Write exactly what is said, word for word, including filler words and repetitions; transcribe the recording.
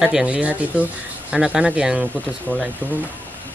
Yang lihat itu anak-anak yang putus sekolah itu.